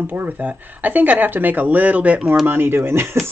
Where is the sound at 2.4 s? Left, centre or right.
Right.